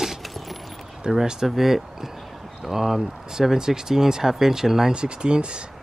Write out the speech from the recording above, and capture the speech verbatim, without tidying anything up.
The rest of it, um, seven sixteenths, half inch, and nine sixteenths.